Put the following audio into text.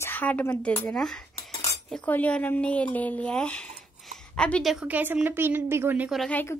Hard मत दे देना। ये खोली और हमने ये ले लिया है। अभी देखो कैसे हमने पीनट भिगोने को रखा है, क्योंकि।